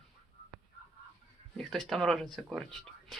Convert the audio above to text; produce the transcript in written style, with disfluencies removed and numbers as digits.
І хтось там рожиці корчить.